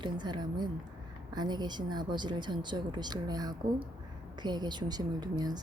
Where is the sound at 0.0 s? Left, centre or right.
Centre.